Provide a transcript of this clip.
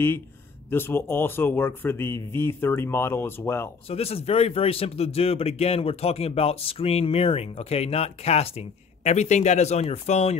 This will also work for the V30 model as well. So this is very, very simple to do, but again, we're talking about screen mirroring, okay, not casting. Everything that is on your phone,